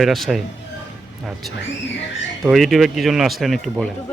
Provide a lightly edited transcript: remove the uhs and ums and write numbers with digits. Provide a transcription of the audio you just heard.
রাজশাহী। আচ্ছা, তো ইউটিউবে কী জন্য আসলেন একটু বলেন।